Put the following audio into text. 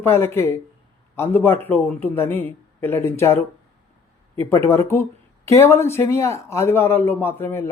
రూపాయలకే అందుబాటులో ఉంటుందని వెల్లడించారు. ఇప్పటి వరకు కేవలం శని ఆదివారాల్లో మాత్రమే.